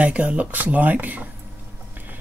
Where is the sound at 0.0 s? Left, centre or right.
Centre.